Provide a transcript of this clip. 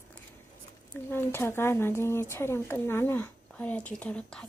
이건 제가 나중에 촬영 끝나면 버려주도록 하겠습니다.